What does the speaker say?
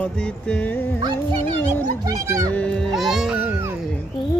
নদীতের দিকে।